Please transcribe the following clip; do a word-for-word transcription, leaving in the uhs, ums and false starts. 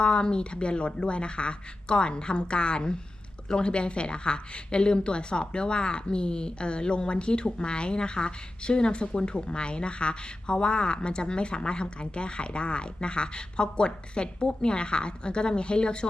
มีทะเบียนรถด้วยนะคะ ก่อนทำการ ลงทะเบียนเสร็จอะค่ะ อย่าลืมตรวจสอบด้วยว่ามีลงวันที่ถูกไหมนะคะ ชื่อนามสกุลถูกไหมนะคะ เพราะว่ามันจะไม่สามารถทำการแก้ไขได้นะคะ พอกดเสร็จปุ๊บเนี่ยนะคะ มันก็จะมีให้เลือกช่วง